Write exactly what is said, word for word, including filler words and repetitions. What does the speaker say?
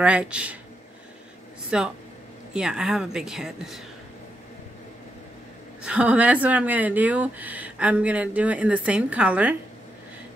Stretch. So yeah, I have a big head. So that's what I'm gonna do. I'm gonna do it in the same color.